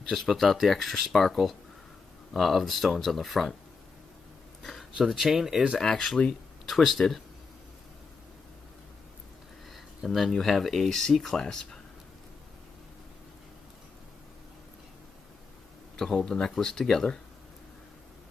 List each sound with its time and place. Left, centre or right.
0.1 s speech: centre
4.9 s speech: centre
5.8 s speech: centre
6.7 s speech: centre
10.0 s speech: centre
16.0 s speech: centre